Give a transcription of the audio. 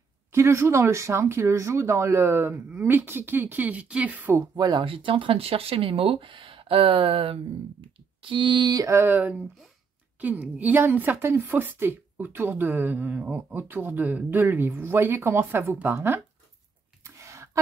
Qui le joue dans le charme, qui le joue dans le... Mais qui est faux. Voilà, j'étais en train de chercher mes mots. Il y a une certaine fausseté autour de lui. Vous voyez comment ça vous parle, hein?